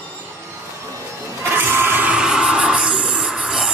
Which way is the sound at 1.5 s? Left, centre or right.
Right.